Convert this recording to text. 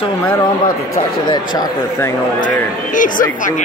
So metal, I'm about to talk to that chocolate thing over there. He's a fucking